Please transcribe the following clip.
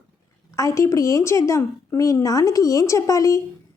అయితే ఇప్పుడు ఏం చేద్దాం? మీ నాన్నకి ఏం చెప్పాలి?